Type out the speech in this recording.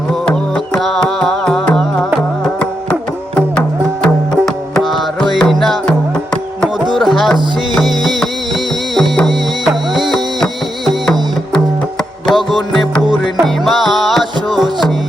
তোমার ওই না মধুর হাসি, গগনে পূর্ণিমা শশী।